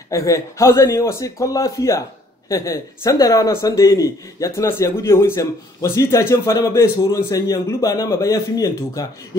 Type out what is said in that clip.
Ɛhwɛ Hausa ni ɔse kɔ lafiya. Sanda rana sanda yini yɛtena ase agodie ho nsɛm. Wɔsi itacen fadama bai tsoron sanyi, angulu ba nama ba ya fi miyan toka.